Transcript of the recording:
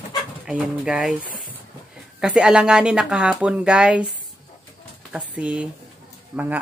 Ayun guys. Kasi alanganin na kahapon guys. Kasi mga